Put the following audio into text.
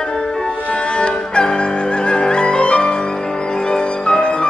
(no speech)